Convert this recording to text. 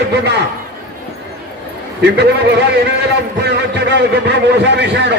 చెప్తున్నా. ఇంతకుముందు ఒకసారి 8,030 వచ్చాడు, 3 సార్లు ఇచ్చాడు.